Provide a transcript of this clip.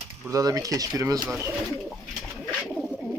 Burada da bir keşbirimiz var.